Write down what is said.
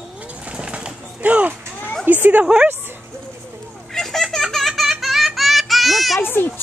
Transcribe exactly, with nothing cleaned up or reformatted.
You see the horse? Look, I see.